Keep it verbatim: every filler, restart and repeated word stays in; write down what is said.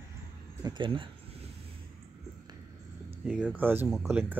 ఓకేనా? ఇక గాజు ముక్కలు ఇంకా.